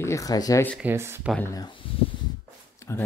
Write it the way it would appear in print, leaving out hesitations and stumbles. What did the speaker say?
И хозяйская спальня.